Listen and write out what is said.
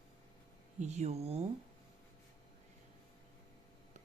Jó.